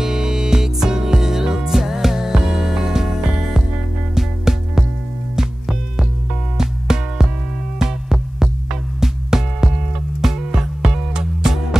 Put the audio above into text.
Takes a little time.